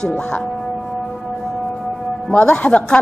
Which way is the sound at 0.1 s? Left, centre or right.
Left.